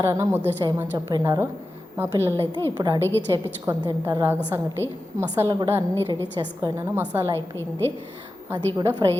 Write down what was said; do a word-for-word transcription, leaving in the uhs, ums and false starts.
ముద్ద చేయమని చెప్పినారు. మా పిల్లలు అయితే ఇప్పుడు అడిగి చేపించుకొని తింటారు రాగి సంగటి. మసాలా కూడా అన్నీ రెడీ చేసుకున్నాను, మసాలా అయిపోయింది, అది కూడా ఫ్రై.